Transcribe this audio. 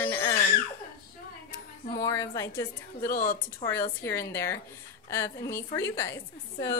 More of like just little tutorials here and there of me for you guys. So.